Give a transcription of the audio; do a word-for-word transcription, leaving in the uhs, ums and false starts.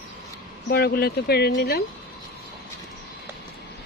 বড়গুলো তো পেরে নিলাম।